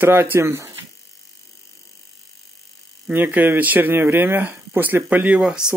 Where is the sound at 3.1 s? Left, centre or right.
Right.